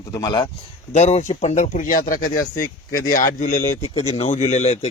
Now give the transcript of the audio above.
तुम्हाला दरवर्षी पंढरपूरची यात्रा कधी असते, कधी 8 जुलैला येते, कधी 9 जुलैला येते.